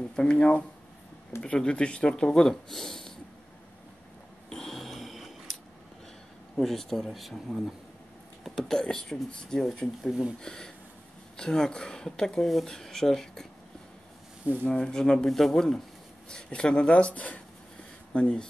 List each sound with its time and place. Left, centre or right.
0.1 s speech: centre
4.5 s a sound: centre
6.5 s speech: centre
14.7 s speech: centre